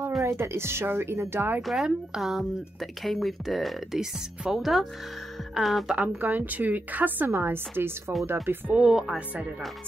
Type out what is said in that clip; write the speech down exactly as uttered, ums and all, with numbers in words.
That is shown in a diagram um, that came with the this folder, uh, but I'm going to customize this folder before I set it up.